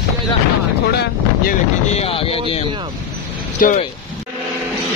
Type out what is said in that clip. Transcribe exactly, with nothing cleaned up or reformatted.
थोड़ा ये देखिए, ये आ गया जी हम। चलो।